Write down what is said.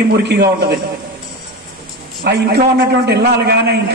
మురికిగా ఉంటుంది. ఆ ఇంట్లో ఉన్నటువంటి ఇల్లాలు కానీ.